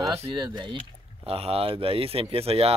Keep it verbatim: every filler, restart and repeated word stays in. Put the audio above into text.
Ah, sí, desde ahí. Ajá, desde ahí se empieza ya.